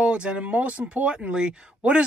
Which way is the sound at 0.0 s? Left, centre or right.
Centre.